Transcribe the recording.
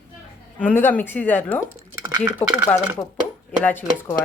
ముందుగా మిక్సీ జార్లో జీడిపప్పు, బాదం పప్పు, ఇలాచి వేసుకోవాలి.